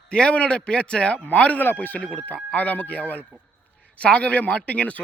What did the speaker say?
தேவனோட பேச்சை மாறுதலாக போய் சொல்லி கொடுத்தான் ஆதாமுக்கு ஏவாளுக்கும். சாகவே மாட்டீங்கன்னு.